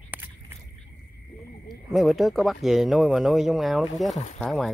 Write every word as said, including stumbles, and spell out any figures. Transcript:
Mấy bữa trước có bắt về nuôi mà nuôi trong ao nó cũng chết rồi, thả ngoài.